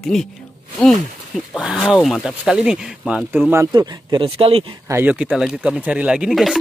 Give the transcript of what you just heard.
Ini. Wow, mantap sekali nih. Mantul-mantul, keren sekali. Ayo kita lanjutkan mencari lagi nih guys.